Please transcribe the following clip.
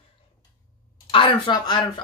Item shop, item shop.